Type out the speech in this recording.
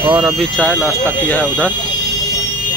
और अभी चाय नाश्ता किया है उधर।